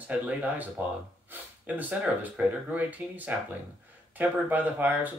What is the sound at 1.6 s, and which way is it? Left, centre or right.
Speech, right.